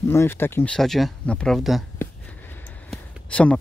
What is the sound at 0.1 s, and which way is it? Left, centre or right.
Speech, centre.